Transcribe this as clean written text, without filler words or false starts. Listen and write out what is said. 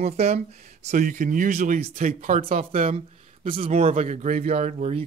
With them, so you can usually take parts off them. This is more of like a graveyard where you